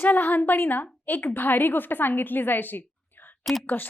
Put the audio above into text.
लहानपणी ना एक भारी गोष्ट सांगितली जायची की कशा.